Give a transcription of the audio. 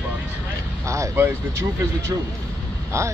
All right. But the truth is the truth. All right.